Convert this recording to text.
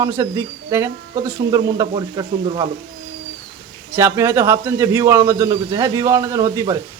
মানুষের দিক দেখেন কত সুন্দর, মনটা পরিষ্কার, সুন্দর, ভালো। সে আপনি হয়তো ভাবছেন যে ভিউ বাড়ানোর জন্য করছে, হ্যাঁ ভিউ বাড়ানোর জন্য হতেই পারে।